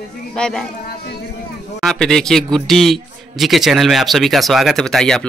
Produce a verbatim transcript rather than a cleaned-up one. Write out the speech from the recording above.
Bye bye. यहाँ पे देखिए गुड्डी जी के चैनल में आप सभी का स्वागत है। बताइए आप।